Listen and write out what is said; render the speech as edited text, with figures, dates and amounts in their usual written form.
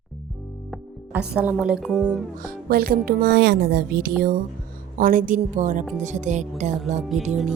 আসসালামু আলাইকুম, welcome to my another video. অনেকদিন পর আপনাদের সাথে একটা ব্লগ ভিডিও নিয়ে।